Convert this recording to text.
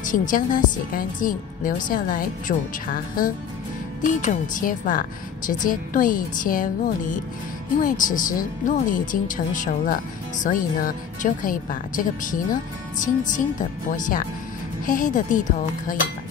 请将它洗干净，留下来煮茶喝。第一种切法，直接对切酪梨，因为此时酪梨已经成熟了，所以呢，就可以把这个皮呢轻轻的剥下，黑黑的蒂头可以把。